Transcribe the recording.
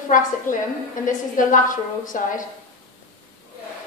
Thoracic limb, and this is the lateral side.